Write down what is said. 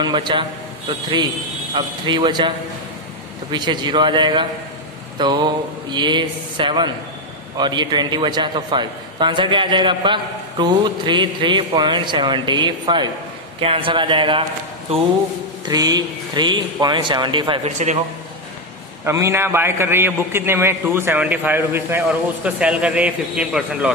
बचा तो 3, अब 3 बचा तो पीछे 0 आ जाएगा, तो ये 7 और ये 20 बचा तो 5। तो आंसर क्या आ जाएगा आपका 233.75। क्या आंसर आ जाएगा 233.75। फिर से देखो, अमीना बाय कर रही है बुक कितने में, 275 रुपीज़ में, और वो उसको सेल कर रही है 15% लॉस।